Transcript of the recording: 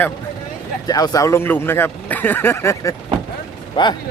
จะเอาเสาลงหลุมนะครับ ไป